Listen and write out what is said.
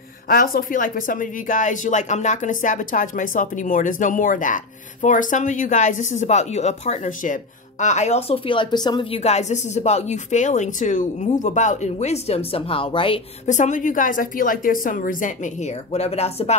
I also feel like for some of you guys, you're like, I'm not going to sabotage myself anymore. There's no more of that. For some of you guys, this is about you, a partnership. I also feel like for some of you guys, this is about you failing to move about in wisdom somehow, right? For some of you guys, I feel like there's some resentment here, whatever that's about.